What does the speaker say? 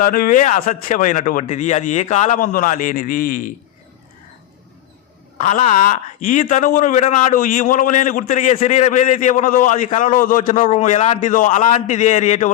తనువే అసత్యమైనటువంటిది, అది ఏ కాలమందునా లేనిది. అలా ఈ తనువును విడనాడు ఈ మూలము లేని గుర్తిరిగే శరీరం ఏదైతే ఉన్నదో అది కలలో దోచిన రూపం ఎలాంటిదో అలాంటిదే అనేటువంటి.